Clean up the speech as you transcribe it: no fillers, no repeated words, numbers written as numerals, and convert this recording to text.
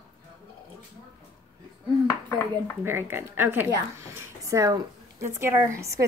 Very good. Very good. Okay. Yeah. So let's get our squiz.